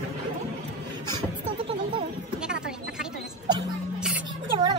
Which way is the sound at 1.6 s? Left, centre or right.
Centre.